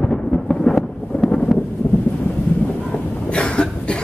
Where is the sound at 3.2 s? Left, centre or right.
Centre.